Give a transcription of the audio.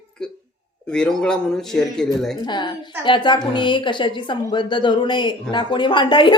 विरंगुळा म्हणून शेअर केलेला आहे. हा. याचा कुणी कशाची संबंध धरू नये ना कोणी भांडाई.